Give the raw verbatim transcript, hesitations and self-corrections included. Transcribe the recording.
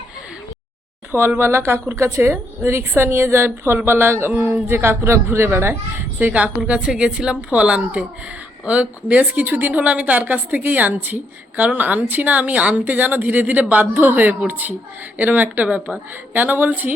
ফলওয়ালা কাকুর কাছে রিক্সা নিয়ে যায়, ফলওয়ালা যে কাকুরা ঘুরে বেড়ায়, সেই কাকুর কাছে গেছিলাম ফল আনতে। ও বেশ কিছুদিন হলো আমি তার কাছ থেকেই আনছি, কারণ আনছি না, আমি আনতে যেন ধীরে ধীরে বাধ্য হয়ে পড়ছি, এরকম একটা ব্যাপার। কেন বলছি?